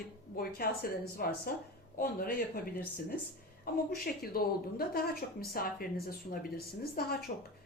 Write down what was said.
Boy kaseleriniz varsa onlara yapabilirsiniz. Ama bu şekilde olduğunda daha çok misafirinize sunabilirsiniz. Daha çok